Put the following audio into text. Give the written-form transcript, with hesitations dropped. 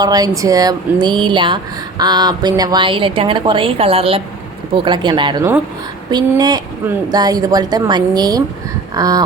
Orange, നീല, പിന്നെ violet, അങ്ങനെ കുറേ കളറിലെ പൂക്കളൊക്കെ ഉണ്ടായിരുന്നു. പിന്നെ ഇതുപോലത്തെ മഞ്ഞയും.